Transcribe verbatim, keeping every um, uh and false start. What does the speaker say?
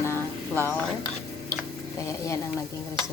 Na flour. Kaya yan ang naging resulta.